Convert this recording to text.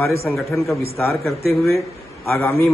हमारे संगठन का विस्तार करते हुए आगामी।